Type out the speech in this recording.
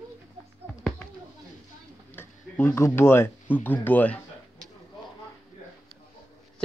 Good boy, good boy.